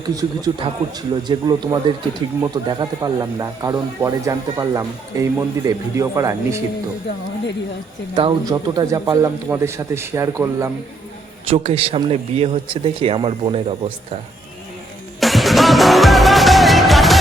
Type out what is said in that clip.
কিছু কিছু ঠাকুর ছিল যেগুলো তোমাদেরকে ঠিকমতো দেখাতে পারলাম না, কারণ পরে জানতে পারলাম এই মন্দিরে ভিডিও করা নিষিদ্ধ। তাও যতটা যা পারলাম তোমাদের সাথে শেয়ার করলাম। চোখের সামনে বিয়ে হচ্ছে দেখে আমার বোনের অবস্থা।